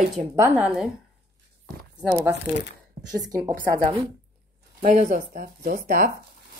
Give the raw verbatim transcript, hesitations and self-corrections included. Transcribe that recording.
Słuchajcie, banany. Znowu Was tu wszystkim obsadzam. Milo, zostaw, zostaw.